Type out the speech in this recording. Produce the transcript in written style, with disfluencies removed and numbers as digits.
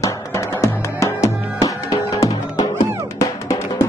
(no speech)